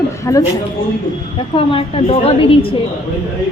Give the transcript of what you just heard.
ভালো থাকে। দেখো আমার একটা ডগা বেরিয়েছে।